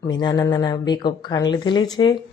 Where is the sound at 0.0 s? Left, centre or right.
Centre.